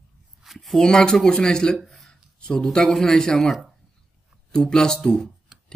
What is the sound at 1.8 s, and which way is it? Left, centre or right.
Speech, centre.